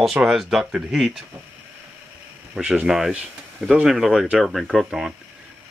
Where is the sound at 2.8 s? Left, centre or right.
Centre.